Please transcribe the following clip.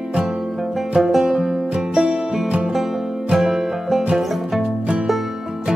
(no speech)